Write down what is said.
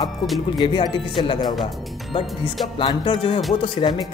आपको बिल्कुल ये भी आर्टिफिशियल लग रहा होगा, बट इसका प्लांटर जो है वो तो सिरेमिक।